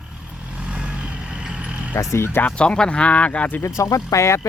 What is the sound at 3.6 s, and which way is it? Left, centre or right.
Speech, left.